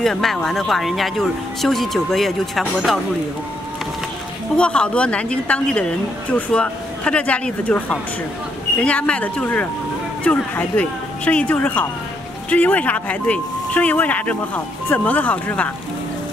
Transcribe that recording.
月卖完的话，人家就休息9个月，就全国到处旅游。不过好多南京当地的人就说，他这家栗子就是好吃，人家卖的就是排队，生意就是好。至于为啥排队，生意为啥这么好，怎么个好吃法？